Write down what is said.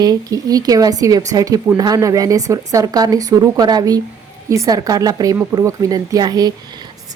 की eKYC website ही पुन्हा नव्याने सरकारने सुरू करावी, ही सरकारला प्रेमपूर्वक विनंती आहे.